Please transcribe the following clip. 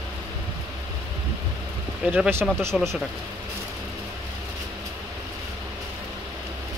এটার প্রাইসটা মাত্র 1600 টাকা।